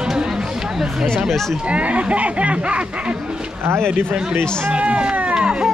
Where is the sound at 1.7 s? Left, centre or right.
Right.